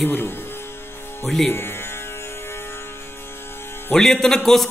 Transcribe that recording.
ದೇವರು ಒಳ್ಳೆಯವರು, ಒಳ್ಳೆಯತನಕ್ಕೋಸ್ಕರ.